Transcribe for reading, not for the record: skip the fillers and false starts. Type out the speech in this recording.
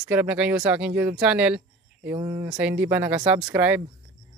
Subscribe na kayo sa aking YouTube channel. Yung sa hindi pa nakasubscribe.